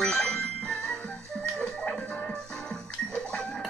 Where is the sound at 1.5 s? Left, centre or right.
Centre.